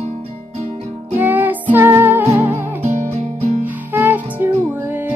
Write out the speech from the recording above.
Yes, I have to wait.